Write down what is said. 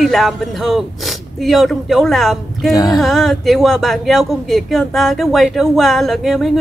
Đi làm bình thường, đi vô trong chỗ làm cái hả, chị qua bàn giao công việc cho người ta, cái quay trở qua là nghe mấy người.